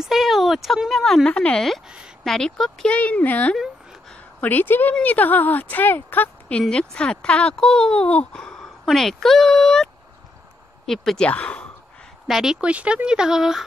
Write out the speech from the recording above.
보세요. 청명한 하늘, 나리꽃 피어있는 우리 집입니다. 찰칵 인증사 타고 오늘 끝! 이쁘죠? 나리꽃이랍니다.